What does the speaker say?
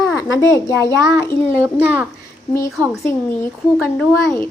ณเดชน์ญาญ่า in love หนัก มีของสิ่งนี้คู่กันด้วย